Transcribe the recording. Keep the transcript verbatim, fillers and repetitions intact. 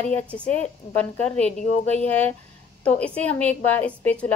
अच्छे से बनकर रेडी हो गई है। तो इसे हम एक बार स्पैचुला।